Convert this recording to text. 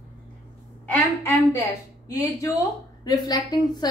M M dash, ये जो reflecting.